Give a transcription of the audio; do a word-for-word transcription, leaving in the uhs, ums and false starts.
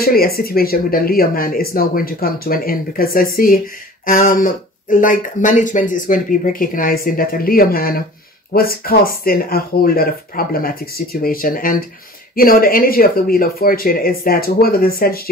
Especially a situation with a Leo man is now going to come to an end, because I see um, like management is going to be recognizing that a Leo man was causing a whole lot of problematic situation. And, you know, the energy of the Wheel of Fortune is that whoever the Sagittarius